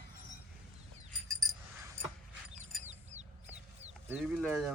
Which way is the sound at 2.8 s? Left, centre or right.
Right.